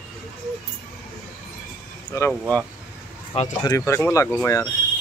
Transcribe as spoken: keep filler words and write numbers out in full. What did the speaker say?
अरे वाह, आज तो फिर भी फर्क में लागू मैं यार।